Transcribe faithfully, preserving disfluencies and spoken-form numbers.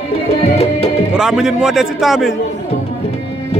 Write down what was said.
Trois minutes moo des ci temps bi.